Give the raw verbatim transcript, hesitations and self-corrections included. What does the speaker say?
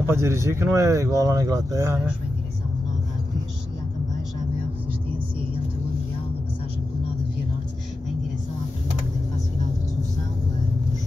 Pra dirigir que não é igual lá na Inglaterra, né? Em direção ao nó da A três e há também já a maior resistência entre o Amial, na passagem pelo nó da Via Norte, em direção à Prelada, em fase final de resolução.